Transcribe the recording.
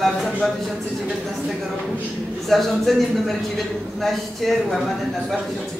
Marca 2019 roku zarządzeniem nr 19 łamane na 2019.